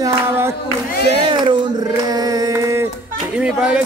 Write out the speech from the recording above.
Ser un rey. Y mi padre.